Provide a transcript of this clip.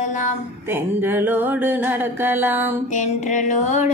தென்றலோடு நடக்கலாம். தென்றலோடு.